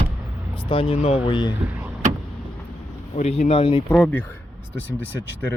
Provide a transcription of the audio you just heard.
В стані нової. Оригінальний пробіг 174.